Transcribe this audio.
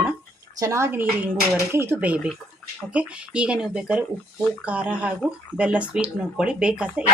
ಚೆನ್ನಾಗಿ ನೀರು ಇಂಗುವವರೆಗೆ ಇದು ಬೇಯಬೇಕು. ಓಕೆ, ಈಗ ನೀವು ಬೇಕಾದ್ರೆ ಉಪ್ಪು, ಖಾರ ಹಾಗೂ ಬೆಲ್ಲ ಸ್ವೀಟ್ ನೋಡ್ಕೊಳ್ಳಿ. ಬೇಕಾದರೆ.